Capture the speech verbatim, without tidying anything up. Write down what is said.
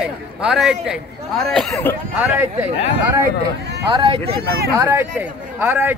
ஆறாயிரத்தி ஆறாயிரத்தி ஆறாயிரத்தி ஆறாயிரத்தி ஆறாயிரத்தி ஆறாயிரத்தி ஆறாயிரத்தி.